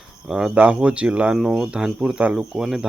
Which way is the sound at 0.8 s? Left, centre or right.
Right.